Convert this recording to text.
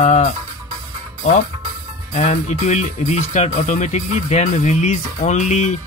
off and it will restart automatically. Then release only